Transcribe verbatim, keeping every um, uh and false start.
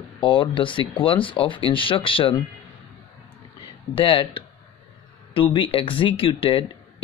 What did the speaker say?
Or the sequence of instruction that to be executed.